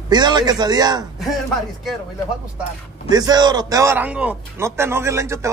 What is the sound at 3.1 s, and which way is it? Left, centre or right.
A man's voice, centre.